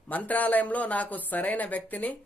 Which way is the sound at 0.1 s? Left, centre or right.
Left.